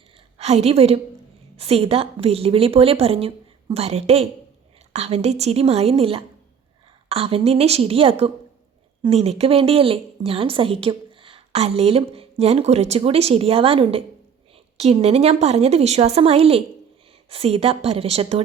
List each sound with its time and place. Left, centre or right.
0.3 s a woman's voice: right